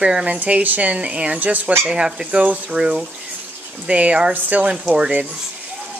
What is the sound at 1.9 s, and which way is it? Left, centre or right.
Speech, centre.